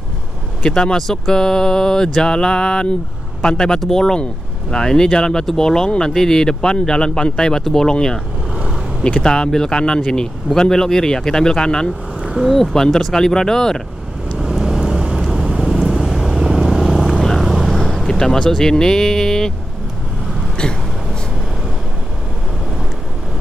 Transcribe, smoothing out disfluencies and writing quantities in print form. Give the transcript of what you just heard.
Kita masuk ke jalan Pantai Batu Bolong. Nah, ini jalan Batu Bolong, nanti di depan jalan Pantai Batu Bolongnya. Ini kita ambil kanan sini, bukan belok kiri ya, kita ambil kanan. Banter sekali brother. Nah, kita masuk sini.